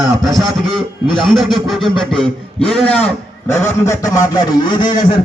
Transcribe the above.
ప్రసాద్కి వీళ్ళందరికీ కూర్చొని పెట్టి ఏదైనా రఘువర్మ గారితో మాట్లాడి ఏదైనా సరే.